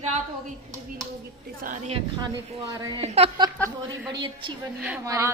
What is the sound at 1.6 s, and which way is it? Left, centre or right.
Speech, right.